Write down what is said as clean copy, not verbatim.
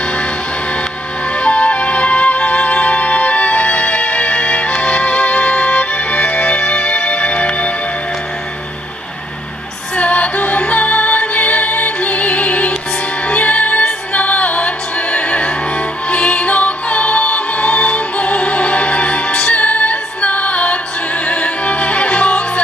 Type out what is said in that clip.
Zadumanie nic nie znaczy, ino komu Bóg przeznaczy. Bóg.